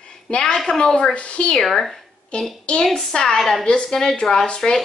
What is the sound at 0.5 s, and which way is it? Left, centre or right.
A woman's voice, centre.